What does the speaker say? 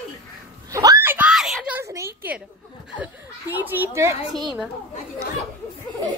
Oh my God, Angela's naked. PG-13.